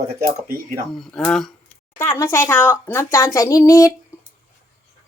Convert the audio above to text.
ใส่แจ่วกะปิพี่น้อง ตาลมาใส่เท่า น้ำตาลใส่นิดๆ